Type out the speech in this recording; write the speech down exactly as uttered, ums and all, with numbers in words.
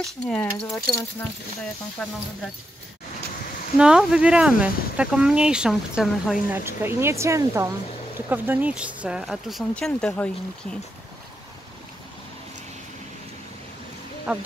Nie, zobaczymy, czy nam się uda jakąś ładną wybrać. No, wybieramy. Taką mniejszą chcemy choineczkę i nie ciętą, tylko w doniczce. A tu są cięte choinki. A w